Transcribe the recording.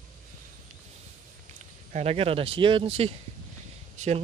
Ayeuna ge rada sieun sih. Sieun.